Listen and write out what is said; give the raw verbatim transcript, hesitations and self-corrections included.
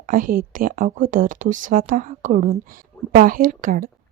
आहे ते अगोदर तू स्वतःकडून बाहेर काढ.